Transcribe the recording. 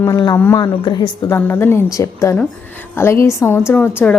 మనల్ని అమ్మ అనుగ్రహిస్తుంది అన్నది నేను చెప్తాను. అలాగే ఈ సంవత్సరం.